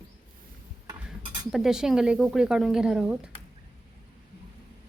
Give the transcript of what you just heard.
आपण त्या शेंगाला एक उकळी काढून घेणार आहोत.